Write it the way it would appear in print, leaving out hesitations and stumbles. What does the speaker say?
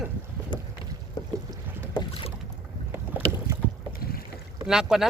หนักกว่านั้น